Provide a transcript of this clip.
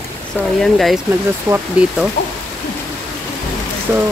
So, ayan guys, magsaswap dito. So,